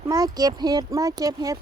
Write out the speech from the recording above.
มาเก็บเห็ด มาเก็บเห็ด